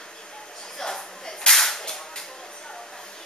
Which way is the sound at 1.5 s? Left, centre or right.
Centre.